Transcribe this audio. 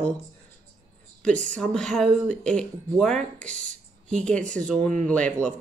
But somehow it works. He gets his own level of